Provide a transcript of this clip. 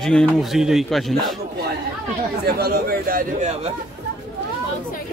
Aí nos vídeos aí com a gente. Não pode. Você falou a verdade mesmo.